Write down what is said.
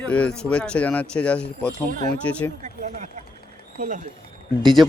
শুভেচ্ছা জানাচ্ছে, যা প্রথম পৌঁছেছে। ডিজে।